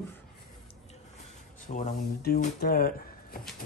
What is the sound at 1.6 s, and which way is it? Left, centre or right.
Speech, left.